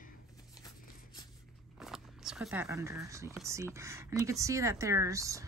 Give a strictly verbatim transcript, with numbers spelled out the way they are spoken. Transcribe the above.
Let's put that under so you can see. And you can see that there's